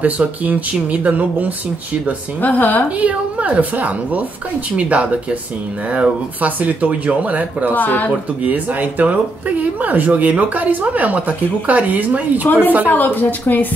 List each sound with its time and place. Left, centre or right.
0.0 s speech: right
2.4 s a woman's voice: left
3.0 s speech: right
7.7 s a woman's voice: left
8.4 s speech: right
12.4 s a woman's voice: left